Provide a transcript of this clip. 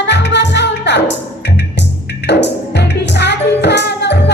उभारला होता. ब्रिटिश आधीचा.